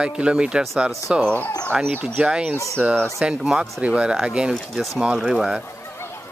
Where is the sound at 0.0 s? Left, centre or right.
Centre.